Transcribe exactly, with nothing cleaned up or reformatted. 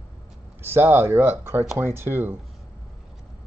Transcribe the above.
Sal, you're up. Card twenty-two.